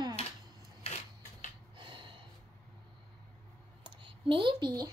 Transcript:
Maybe.